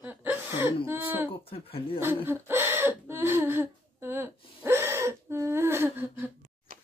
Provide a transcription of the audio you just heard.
Mungsa kokthai phailiya ani.